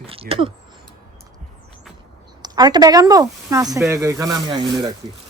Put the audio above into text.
আর একটা ব্যাগ আনবো না আছে? ব্যাগ এখানে আমি এনে রাখি।